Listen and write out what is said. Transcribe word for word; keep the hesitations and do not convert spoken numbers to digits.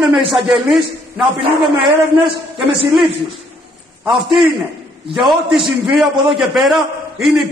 Με εισαγγελείς, να απειλούν με έρευνες και με συλλήψεις. Αυτή είναι. Για ό,τι συμβεί από εδώ και πέρα είναι.